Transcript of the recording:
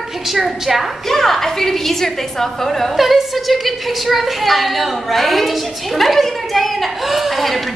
Picture of Jack? Yeah, I figured it'd be easier if they saw a photo. That is such a good picture of him. I know, right? When did you take it? Remember the other day and I had a print.